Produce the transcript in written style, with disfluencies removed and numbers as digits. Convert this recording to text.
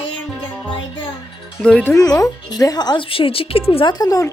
Yemeyeceğim, doydum. Doydun mu? Züleyha az bir şeycik yedin zaten doğru.